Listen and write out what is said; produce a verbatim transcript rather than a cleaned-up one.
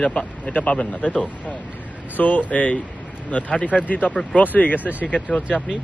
এটা পা- এটা পাবেন না, তাই তো? হ্যাঁ। সো এই থার্টি ফাইভ যেহেতু আপনার ক্রস হয়ে গেছে, সেক্ষেত্রে হচ্ছে আপনি।